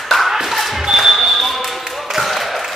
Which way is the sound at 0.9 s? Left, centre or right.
Centre.